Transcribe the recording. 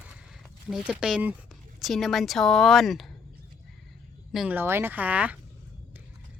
อันนี้จะเป็นชินบัญชร100นะคะ